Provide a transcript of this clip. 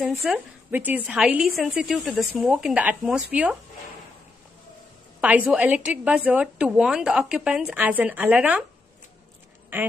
Sensor, which is highly sensitive to the smoke in the atmosphere. Piezoelectric buzzer to warn the occupants as an alarm. And